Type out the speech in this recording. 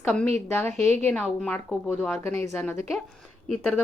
ಕಮ್ಮಿ ಇದ್ದಾಗ ಹೇಗೆ ನಾವು ಮಾಡ್ಕೋಬೋದು ಆರ್ಗನೈಸ್ ಅನ್ನೋದಕ್ಕೆ ಈ ಥರದ.